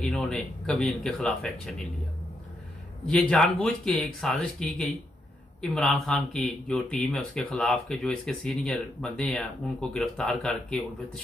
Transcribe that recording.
इन्होंने कभी इनके खिलाफ एक्शन नहीं लिया। ये जानबूझ के एक साजिश की गई इमरान खान की जो टीम है उसके खिलाफ के जो इसके सीनियर बंदे हैं उनको गिरफ्तार करके उन पर।